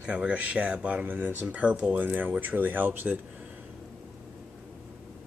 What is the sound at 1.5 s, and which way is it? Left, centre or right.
Speech, right.